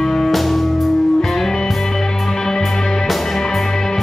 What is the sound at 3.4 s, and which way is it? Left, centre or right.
Music, centre.